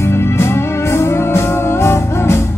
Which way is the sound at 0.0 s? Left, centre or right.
Left.